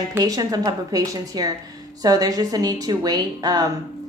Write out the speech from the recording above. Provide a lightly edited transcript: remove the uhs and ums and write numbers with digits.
Patience on top of patience here. So there's just a need to wait.